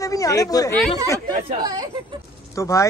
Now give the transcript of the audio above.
भी नहीं आ रहे पूरे। अच्छा। तो भाई।